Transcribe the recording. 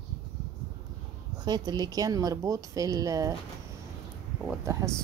الخيط اللي كان مربوط في أوضح.